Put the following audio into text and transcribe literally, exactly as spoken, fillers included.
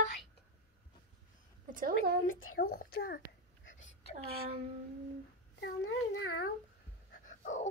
Matilda. Matilda. Um. They'll know now. Oh.